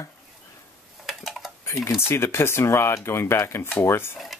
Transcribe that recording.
You can see the piston rod going back and forth.